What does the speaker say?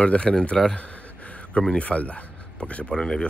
No os dejen entrar con minifalda, porque se ponen nerviosos.